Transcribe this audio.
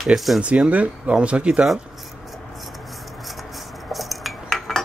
Este enciende, lo vamos a quitar.